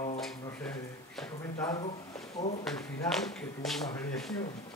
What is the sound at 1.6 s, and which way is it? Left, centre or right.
Speech, centre.